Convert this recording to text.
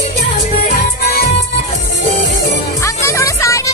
Uncle थोड़ा side.